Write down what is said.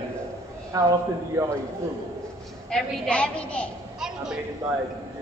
How often do y'all eat fruit? Every day. Every day. I mean, like, you